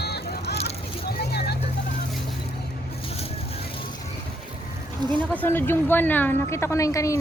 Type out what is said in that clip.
Hindi nakasunod yung buwan na. Nakita ko na yung kanina.